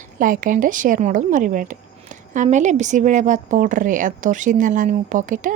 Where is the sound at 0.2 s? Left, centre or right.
Right.